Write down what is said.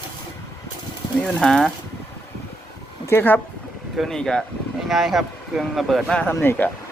ไม่มีปัญหา โอเคครับ เครื่องนี้ก็ง่ายๆครับ เครื่องระเบิดมาทำนี่ก็